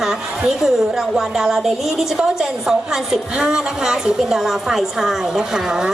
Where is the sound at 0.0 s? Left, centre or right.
Centre.